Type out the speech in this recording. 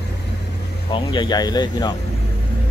ของใหญ่ๆ เลยพี่น้อง